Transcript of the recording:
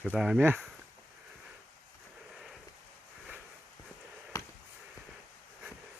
그 다음에.